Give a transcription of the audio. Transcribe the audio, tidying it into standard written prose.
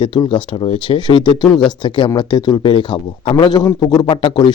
তেঁতুল গাছটা রয়েছে, সেই তেঁতুল গাছ থেকে আমরা তেঁতুল পেড়ে খাবো। আমরা যখন পুকুর পাড়টা করি।